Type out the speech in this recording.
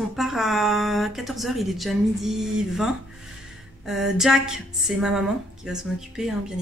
On part à 14h, il est déjà midi 20. Jack, c'est ma maman qui va s'en occuper, hein, bien.